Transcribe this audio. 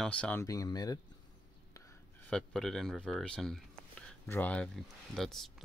No sound being emitted. If I put it in reverse and drive, that's